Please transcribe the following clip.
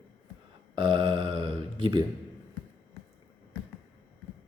Gibi.